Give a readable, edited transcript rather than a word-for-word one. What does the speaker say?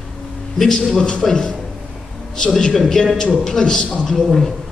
Mix it with faith so that you can get to a place of glory.